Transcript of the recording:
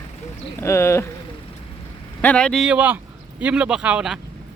เออ แม่ไหนดีอยู่บ่ อิ่มแล้วบ่ข้าวนะ